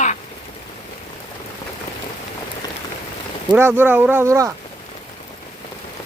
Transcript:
উড়া দুরা উড়া দুরা।